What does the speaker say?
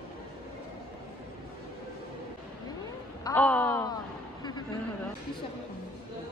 ああ、なるほど。